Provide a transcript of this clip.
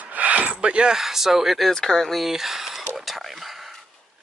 But yeah, so it is currently, what time?